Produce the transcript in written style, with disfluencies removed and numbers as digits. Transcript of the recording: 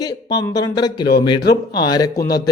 12.5 കിലോമീറ്ററും ആരക്കുന്നത്ത്.